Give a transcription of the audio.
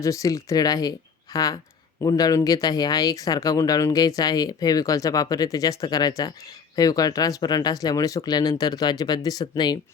जो silk thread आहे हा गुंडाळून घेत आहे. हा एकसारखा गुंडाळून घ्यायचा आहे. फेविकॉलचा वापर इथे जास्त करायचा. फेविकॉल ट्रान्सपरंट असल्यामुळे सुकल्यानंतर तो अजिबात दिसत नाही.